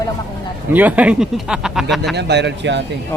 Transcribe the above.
Walang makunat. Yun. Ang ganda niya, viral si ate.